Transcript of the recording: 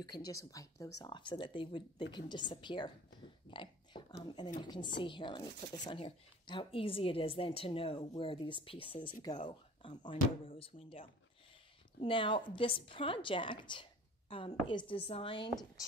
You can just wipe those off so that they can disappear. Okay, and then you can see here, let me put this on here, how easy it is then to know where these pieces go on your rose window. Now, this project is designed